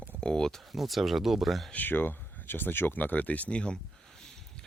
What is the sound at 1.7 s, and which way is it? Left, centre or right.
Speech, left.